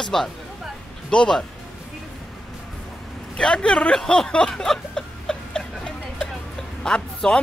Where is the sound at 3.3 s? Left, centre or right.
Centre.